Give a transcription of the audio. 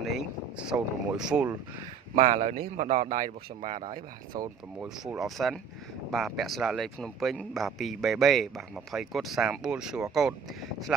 នេះ06 full បាទឥឡូវនេះមកដល់ដៃរបស់ខ្ញុំបាទហើយបាទ06 full option បាទពាក់ស្លាកលេខភ្នំពេញបាទ 2BB បាទ20គុត34 QR code ស្លាក។